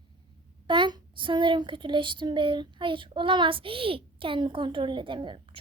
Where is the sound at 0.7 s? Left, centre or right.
Centre.